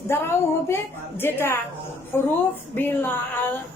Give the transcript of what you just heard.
দ্বারাও হবে, যেটা হরুফ বিল।